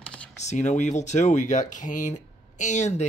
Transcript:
See No Evil 2, we got Kane and